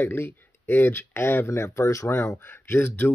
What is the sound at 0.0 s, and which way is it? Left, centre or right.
Speech, left.